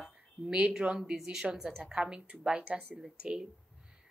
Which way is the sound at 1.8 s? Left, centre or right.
Centre.